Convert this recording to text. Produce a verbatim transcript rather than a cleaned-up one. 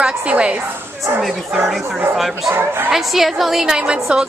Roxy weighs? Maybe thirty, thirty-five or so. And she is only nine months old.